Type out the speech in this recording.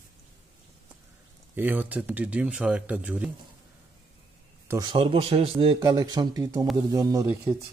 এই হচ্ছে তিনটি ডিম সহ একটা ঝুড়ি। তো সর্বশেষ যে কালেকশনটি তোমাদের জন্য রেখেছি।